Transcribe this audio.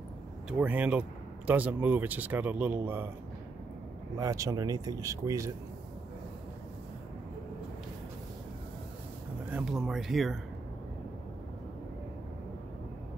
Door handle doesn't move. It's just got a little latch underneath it. You squeeze it. Another emblem right here.